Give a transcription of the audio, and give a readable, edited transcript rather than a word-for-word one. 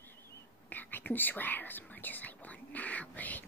I can swear as much as I want now.